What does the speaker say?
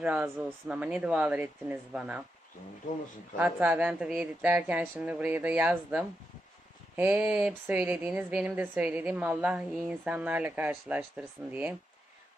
Razı olsun ama ne dualar ettiniz bana. Zahmet olmasın. Hatta ben tabii editlerken şimdi buraya da yazdım. Hep söylediğiniz, benim de söylediğim, Allah iyi insanlarla karşılaştırsın diye.